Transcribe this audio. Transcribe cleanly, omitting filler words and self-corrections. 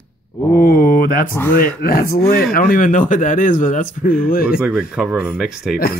Ooh, that's lit. That's lit. I don't even know what that is, but that's pretty lit. It looks like the cover of a mixtape from